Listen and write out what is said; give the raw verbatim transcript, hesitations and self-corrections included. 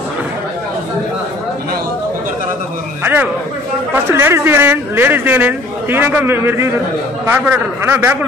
అదే first ladies దిగనేయండి, ladies దిగనేయండి, దిగినాక మీరు దిగుతారు కార్పొరేటర్లు. అన్న బ్యాక్.